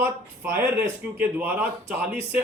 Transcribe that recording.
fire rescue के द्वारा 40 से